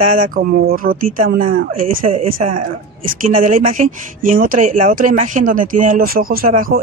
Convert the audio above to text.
Como rotita esa esquina de la imagen, y en la otra imagen donde tiene los ojos abajo.